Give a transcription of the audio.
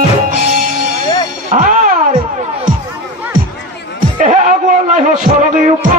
Are एहे अगुआ नहीं हो स्वर्ग ऊपर।